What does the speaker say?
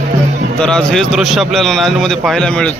तर आज हेच दृश्य आपल्याला नांदेडमध्ये पाहायला मिळेल.